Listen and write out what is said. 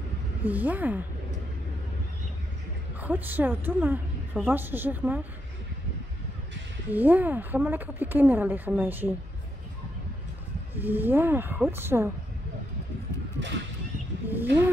Ja. Goed zo, doe maar. Volwassen, zeg maar. Ja, ga maar lekker op je kinderen liggen, meisje. Ja, goed zo. Ja.